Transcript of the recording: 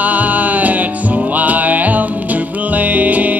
So I am to blame.